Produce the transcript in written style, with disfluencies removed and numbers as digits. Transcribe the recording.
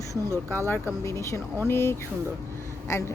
সুন্দর, colour combination অনেক সুন্দর। অ্যান্ড